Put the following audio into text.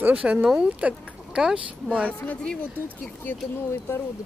Слушай, ну уток кошмар. Да, смотри, вот утки какие-то новые породы.